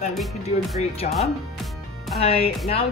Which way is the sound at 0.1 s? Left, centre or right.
Centre.